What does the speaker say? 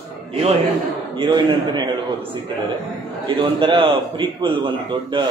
Heroine ಅಂತಲೇ ಹೇಳ್ಬೋದು ಸಿಕ್ಕಿದ್ದಾರೆ. ಇದು ಒಂಥರ ಪ್ರೀಕ್ವಲ್, ಒಂದು ದೊಡ್ಡ.